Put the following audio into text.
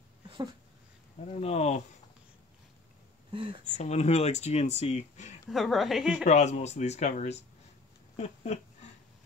I don't know. Someone who likes GNC Right? draws most of these covers.